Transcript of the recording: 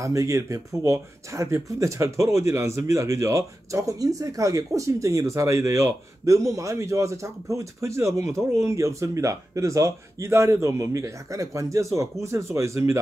남에게 베푸고 잘 베푼데 잘 돌아오질 않습니다. 그죠? 조금 인색하게 꼬심쟁이로 살아야 돼요. 너무 마음이 좋아서 자꾸 퍼지다 보면 돌아오는 게 없습니다. 그래서 이달에도 뭡니까? 약간의 관재수가 구설수가 있습니다.